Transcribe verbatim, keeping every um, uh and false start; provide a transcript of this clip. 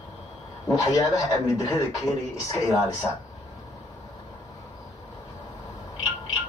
Waxyaabaha amni darrada keenaya iska ilaalisaan.